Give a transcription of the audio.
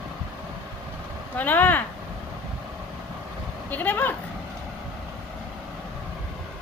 बनवा, इकडे बघ.